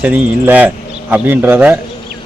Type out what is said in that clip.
வசதியும் இல்லை அப்படின்றத.